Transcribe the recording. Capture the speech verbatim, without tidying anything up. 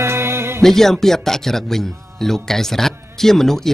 និយាយអំពីអត្តចរិតវិញ លោកកែវសារ៉ាត់ជាមនុស្ស។